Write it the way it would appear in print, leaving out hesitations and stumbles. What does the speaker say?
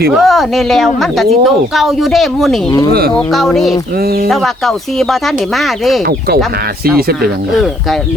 เออ นี่แล้วมันก็สิโตเก่าอยู่เด้หมู่นี่ โตเก่าเด้ แต่ว่า 94 บ่ทันได้มาเด้ เอา 954 ซะเป็นหยัง เออ ก็